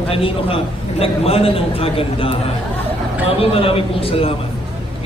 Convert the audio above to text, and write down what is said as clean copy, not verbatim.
Kanino ka nagmana ng kagandahan. Mami, marami pong salamat.